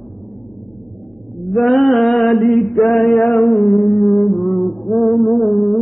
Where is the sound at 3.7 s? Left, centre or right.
Centre.